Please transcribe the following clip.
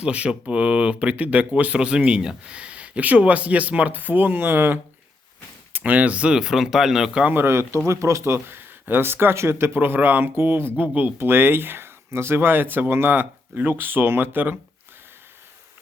Щоб прийти до якогось розуміння. Якщо у вас є смартфон з фронтальною камерою, то ви просто скачуєте програмку в Google Play. Називається вона Люксометр.